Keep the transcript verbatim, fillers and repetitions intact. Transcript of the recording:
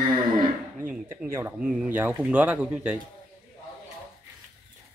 Nhưng mà chắc dao động vào khung đó đó cô chú chị.